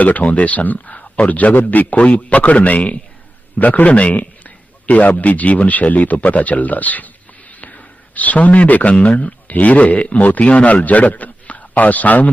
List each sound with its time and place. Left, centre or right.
0.0 s a man's voice: left
7.6 s a sound: left
9.1 s a man's voice: left